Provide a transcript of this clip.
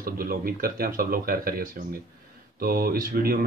अब्दुल्ला। उम्मीद करते हैं आप सब लोग खैर खैरियत से होंगे। तो इस वीडियो में।